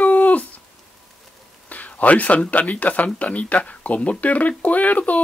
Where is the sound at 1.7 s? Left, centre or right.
Left.